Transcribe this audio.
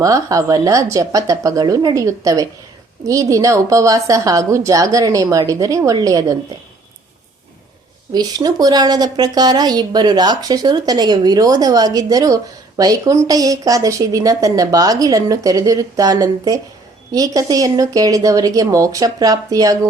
ಹವನ, ಜಪ ತಪಗಳು ನಡೆಯುತ್ತವೆ. ಈ ದಿನ ಉಪವಾಸ ಹಾಗೂ ಜಾಗರಣೆ ಮಾಡಿದರೆ ಒಳ್ಳೆಯದಂತೆ. ವಿಷ್ಣು ಪುರಾಣದ ಪ್ರಕಾರ ಇಬ್ಬರು ರಾಕ್ಷಸರು ತನಗೆ ವಿರೋಧವಾಗಿದ್ದರೂ ವೈಕುಂಠ ಏಕಾದಶಿ ದಿನ ತನ್ನ ಬಾಗಿಲನ್ನು ತೆರೆದಿರುತ್ತಾನಂತೆ. ಈ ಕಥೆಯನ್ನು ಕೇಳಿದವರಿಗೆ ಮೋಕ್ಷ ಪ್ರಾಪ್ತಿಯಾಗುವ.